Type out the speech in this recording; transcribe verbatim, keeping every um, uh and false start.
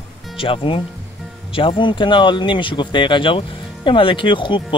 جوون، جوون که نه، حالا نمی‌شه گفت دقیقا جوون، یه ملکه خوب.